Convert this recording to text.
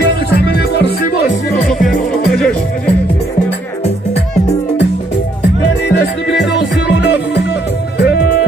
تعمل لي برسي بوس سفيان. ثاني ناس البليده وسيرو.